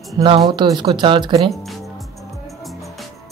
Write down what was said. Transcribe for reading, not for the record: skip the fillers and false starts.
ना हो तो इसको चार्ज करें।